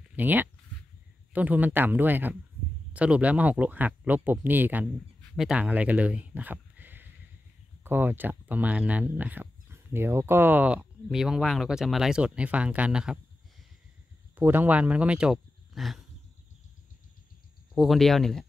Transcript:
อย่างเงี้ย ต้นทุนมันต่ำด้วยครับ สรุปแล้วมาหักลบปบหนี้กันไม่ต่างอะไรกันเลยนะครับ ก็จะประมาณนั้นนะครับ เดี๋ยวก็มีว่างๆเราก็จะมาไลฟ์สดให้ฟังกันนะครับ พูดทั้งวันมันก็ไม่จบนะ พูดคนเดียวนี่แหละ